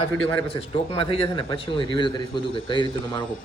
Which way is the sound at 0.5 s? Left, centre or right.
Centre.